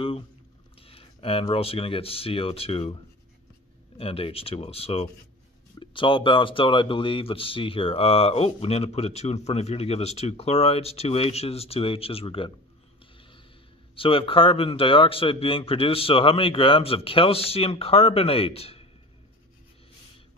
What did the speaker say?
And we're also going to get CO2 and H2O. So it's all balanced out, I believe. Let's see here. Oh, we need to put a 2 in front of here to give us 2 chlorides, 2 H's, 2 H's, we're good. So we have carbon dioxide being produced. So how many grams of calcium carbonate?